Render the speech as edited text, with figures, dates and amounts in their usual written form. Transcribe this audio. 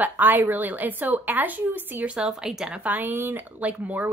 But I really, and so as you see yourself identifying like more